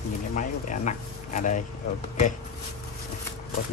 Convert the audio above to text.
Nhìn cái máy có vẻ nặng. À đây, ok.